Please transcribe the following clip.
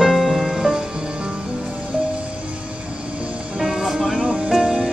Hello, Raffaello.